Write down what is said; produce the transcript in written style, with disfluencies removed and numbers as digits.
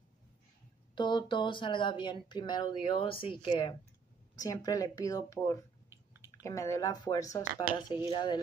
Todo salga bien, primero Dios, y que siempre le pido por que me dé las fuerzas para seguir adelante.